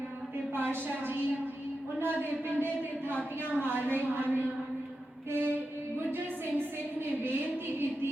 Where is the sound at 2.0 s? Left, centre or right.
Right.